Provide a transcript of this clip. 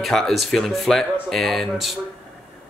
Cut is feeling flat and.